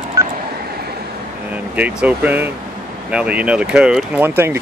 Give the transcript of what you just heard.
And gates open. Now that you know the code. And one thing to